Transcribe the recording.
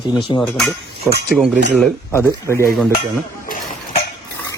Finishing വർക്കുണ്ട്. കുറച്ച് concrete ഉള്ളത് അത് റെഡി ആയിക്കൊണ്ടിരിക്കുകയാണ്.